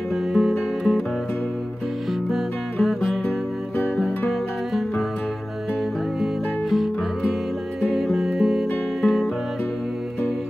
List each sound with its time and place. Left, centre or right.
0.1 s music: centre
2.3 s music: centre
3.7 s music: left
4.3 s music: centre
6.2 s music: centre